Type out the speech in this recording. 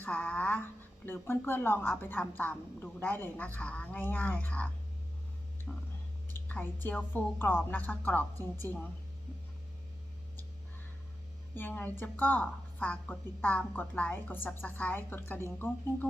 คะ หรือเพื่อนๆลองเอาไปทำตามดูได้เลยนะคะ ง่ายๆค่ะ ไข่เจียวฟูกรอบนะคะ กรอบจริงๆ ยังไงเจี๊ยบก็ฝากกดติดตามกดไลค์กด Subscribe กดกระดิ่งกุ้งกิ้ง